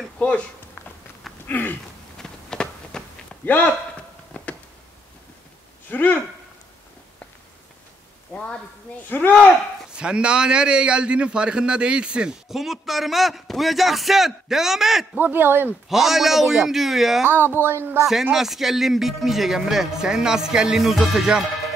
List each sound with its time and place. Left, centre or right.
1.5 s speech: left
2.1 s a sound: centre
3.4 s speech: left
4.3 s a sound: centre
5.9 s speech: left
8.3 s speech: centre
9.9 s a man's voice: centre
15.1 s speech: right
15.9 s speech: centre
17.2 s speech: right
18.3 s speech: centre